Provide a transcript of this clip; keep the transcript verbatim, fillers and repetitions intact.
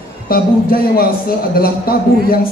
Tabuh Jayawasa adalah tabuh yang